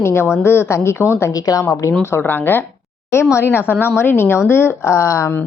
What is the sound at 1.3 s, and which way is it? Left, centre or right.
Speech, left.